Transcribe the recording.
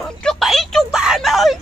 Chuka ichuk ba na.